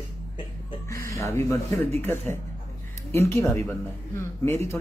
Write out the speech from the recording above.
भाभी बनने में दिक्कत है, इनकी भाभी बनना है, मेरी थोड़ी।